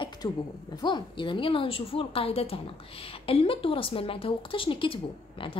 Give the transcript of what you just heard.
أكتبه. مفهوم؟ إذا يلا نشوفوا القاعدة تاعنا. المد رسما معناتها وقتاش نكتبه، معناتها.